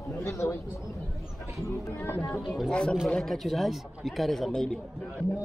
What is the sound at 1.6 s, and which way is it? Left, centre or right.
Speech, left.